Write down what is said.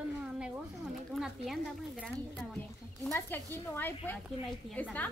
Un negocio bonito, una tienda muy grande, bonito. Y más que aquí no hay, pues. Aquí no hay tienda.